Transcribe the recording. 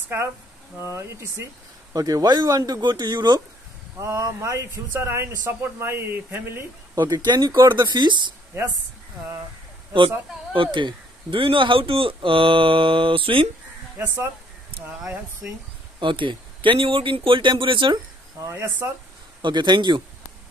Scarf, etc. Okay, why you want to go to Europe? My future and support my family. Okay, can you caught the fish? Yes. Yes, sir. Okay. Do you know how to swim? Yes, sir. I have swim. Okay. Can you work in cold temperature? Yes, sir. Okay, thank you.